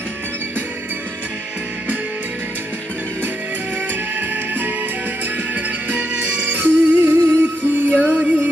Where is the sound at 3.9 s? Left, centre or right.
Right.